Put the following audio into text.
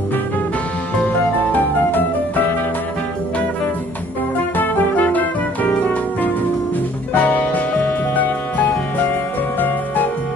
(no speech)